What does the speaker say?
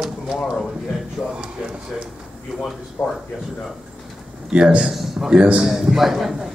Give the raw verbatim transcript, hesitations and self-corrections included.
Tomorrow and you had shot the jet and said, you want this park, yes or no? Yes. Yes. But.